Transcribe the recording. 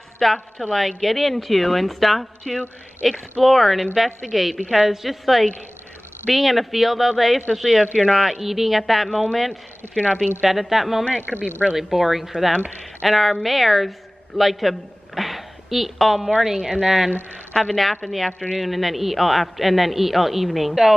Stuff to like get into and stuff to explore and investigate, because just like being in a field all day, especially if you're not eating at that moment, if you're not being fed at that moment, it could be really boring for them. And our mares like to eat all morning and then have a nap in the afternoon and then eat all after and then eat all evening. So